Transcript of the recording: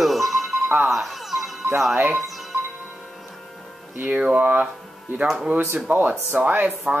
die, you don't lose your bullets. So I find.